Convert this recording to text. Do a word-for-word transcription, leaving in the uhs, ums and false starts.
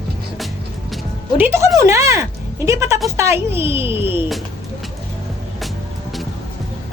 O, dito ka muna. Hindi pa tapos tayo eh.